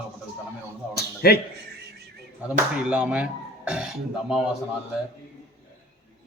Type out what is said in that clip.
தலைமையில் வந்து அவ்வளோ நல்லது. அது மட்டும் இல்லாமல் இந்த அமாவாசை நாளில்.